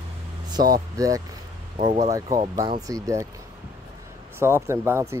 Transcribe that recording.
Soft deck, or what I call bouncy deck. Soft and bouncy